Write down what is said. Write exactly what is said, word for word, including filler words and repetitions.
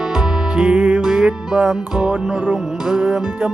ชีวิตบางคนรุ่งเรืองจะ